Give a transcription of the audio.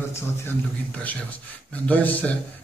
Të cilat janë në Luginë të Preshevës. Mendoj se.